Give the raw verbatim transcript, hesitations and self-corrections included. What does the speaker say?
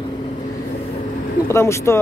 Ну, потому что